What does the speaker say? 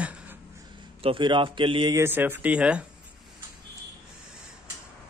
तो फिर आपके लिए ये सेफ्टी है।